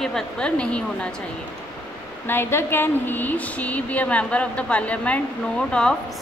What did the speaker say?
के पद पर नहीं होना चाहिए। Neither can he, she be a member of the parliament, not of।